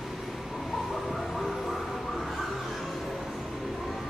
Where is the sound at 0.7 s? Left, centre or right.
Centre.